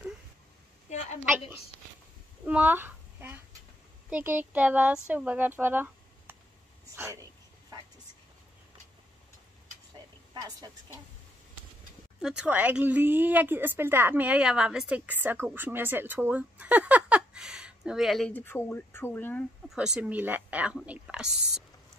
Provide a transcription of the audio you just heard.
Jeg er målløs. Mor, Ja. Det gik da bare super godt for dig. Slet ikke, faktisk. Slet ikke. Bare sluk, skat. Nu tror jeg ikke lige, jeg gider spille dart mere. Jeg var vist ikke så god, som jeg selv troede. Nu vil jeg lidt i poolen. Og prøve at se, Mila, er hun ikke bare.